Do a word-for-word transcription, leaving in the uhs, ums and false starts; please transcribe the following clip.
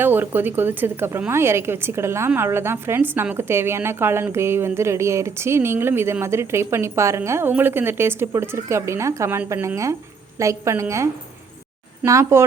ஒரு கொதி கொதிச்சதுக்கப்புறமா இறக்கி வச்சுக்கிடலாம். அவ்வளோதான் ஃப்ரெண்ட்ஸ், நமக்கு தேவையான காளான் கிரேவி வந்து ரெடி ஆயிடுச்சு. நீங்களும் இதை மாதிரி ட்ரை பண்ணி பாருங்கள். உங்களுக்கு இந்த டேஸ்ட்டு பிடிச்சிருக்கு அப்படின்னா கமெண்ட் பண்ணுங்கள், லைக் பண்ணுங்கள். நான் போ.